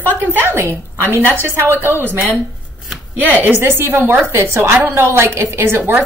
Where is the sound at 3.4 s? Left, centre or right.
Right.